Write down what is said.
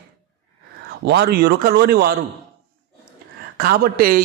వారు ఎరుకలోని వారు. కాబట్టే.